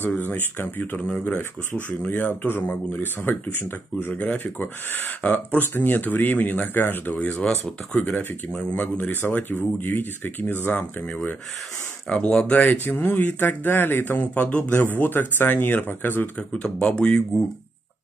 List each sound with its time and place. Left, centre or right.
0.2 s speech: left
4.1 s speech: left
4.6 s speech: left
7.2 s speech: left
12.1 s speech: centre
12.5 s speech: left
14.4 s speech: left
14.8 s speech: left
16.7 s speech: centre